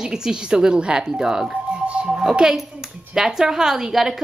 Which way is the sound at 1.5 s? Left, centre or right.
Right.